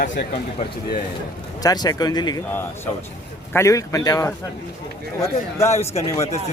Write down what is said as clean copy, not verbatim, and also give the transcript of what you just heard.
451 की पर्ची दिया है. 451 दिली का? हा, शाहूची. खाली होईल का पण त्या भावात? होते, 10-20 कमी होते.